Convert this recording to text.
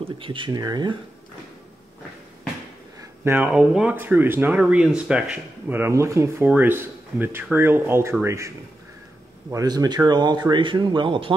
The kitchen area. Now, a walkthrough is not a reinspection. What I'm looking for is material alteration. What is a material alteration? Well, a